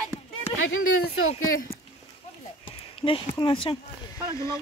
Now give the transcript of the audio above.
I think this is okay. दे बेखौ लानोसै आं।